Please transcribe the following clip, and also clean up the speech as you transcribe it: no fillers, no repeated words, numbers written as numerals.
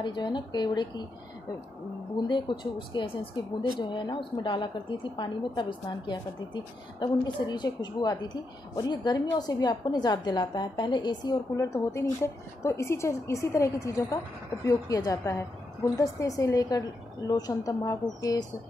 जो है ना केवड़े की बूंदें, कुछ उसके एसेंस की बूंदें जो है ना उसमें डाला करती थी पानी में, तब स्नान किया करती थी, तब उनके शरीर से खुशबू आती थी। और ये गर्मियों से भी आपको निजात दिलाता है। पहले एसी और कूलर तो होते नहीं थे, तो इसी तरह की चीज़ों का उपयोग किया जाता है। गुलदस्ते से लेकर लोशन, तंबाकू, केस।